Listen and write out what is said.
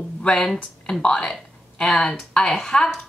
Went and bought it. And I have